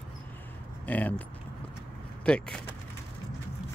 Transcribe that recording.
and thick.